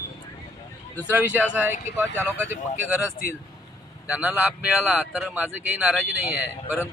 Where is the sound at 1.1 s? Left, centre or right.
Centre.